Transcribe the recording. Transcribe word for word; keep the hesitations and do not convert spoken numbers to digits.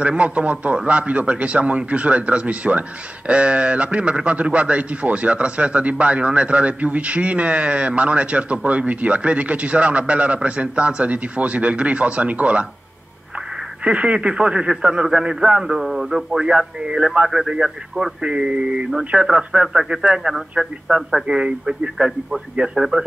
Molto molto rapido perché siamo in chiusura di trasmissione. Eh, la prima per quanto riguarda i tifosi, la trasferta di Bari non è tra le più vicine, ma non è certo proibitiva. Credi che ci sarà una bella rappresentanza di tifosi del Grifo al San Nicola? Sì, sì, i tifosi si stanno organizzando, dopo gli anni, le magre degli anni scorsi non c'è trasferta che tenga, non c'è distanza che impedisca ai tifosi di essere presenti.